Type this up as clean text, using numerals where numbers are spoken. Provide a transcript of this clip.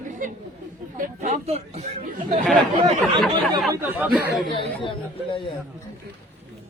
আইছি আমি।